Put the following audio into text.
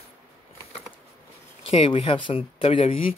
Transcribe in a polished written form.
Okay, we have some WWE